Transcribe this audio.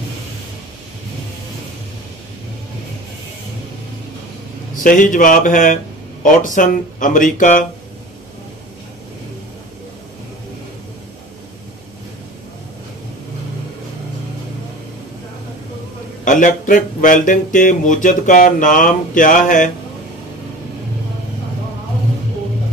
सही जवाब है ऑटसन, अमेरिका। इलेक्ट्रिक वेल्डिंग के मूजिद का नाम क्या है?